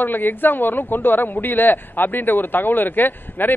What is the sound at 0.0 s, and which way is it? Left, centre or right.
Speech, left.